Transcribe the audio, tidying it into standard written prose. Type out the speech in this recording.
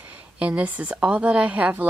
And this is all that I have left.